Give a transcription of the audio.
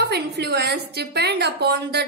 Of influence depend upon the